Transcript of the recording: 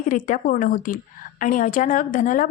रित्या पूर्ण होतील आणि अचानक धनलाभ.